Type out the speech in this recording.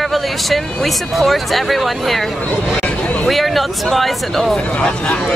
Revolution, we support everyone here. We are not spies at all.